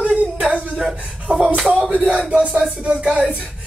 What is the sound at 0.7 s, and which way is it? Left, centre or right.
Speech, centre.